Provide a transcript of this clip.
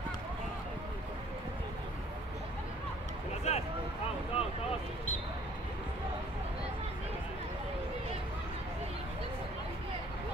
Назад! Аут, аут, аут.